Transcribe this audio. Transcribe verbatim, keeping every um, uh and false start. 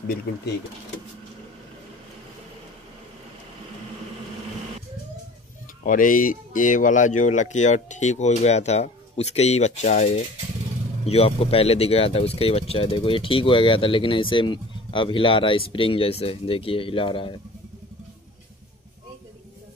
बिल्कुल ठीक है। और ये ये वाला जो लकी और ठीक हो गया था उसके ही बच्चा है ये, जो आपको पहले दिख गया था उसका ही बच्चा है। देखो ये ठीक हो गया था लेकिन ऐसे अब हिला रहा है स्प्रिंग जैसे, देखिए हिला रहा है।